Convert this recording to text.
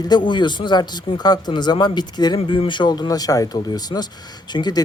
Uyuyorsunuz. Ertesi gün kalktığınız zaman bitkilerin büyümüş olduğuna şahit oluyorsunuz. Çünkü